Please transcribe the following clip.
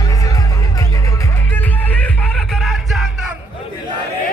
వర్ధిల్లాలి భారత రాజ్యాంగం.